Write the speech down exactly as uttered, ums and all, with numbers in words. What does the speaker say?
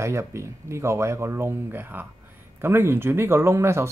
喺入邊呢個位有個窿嘅嚇。咁你沿住呢個窿咧，首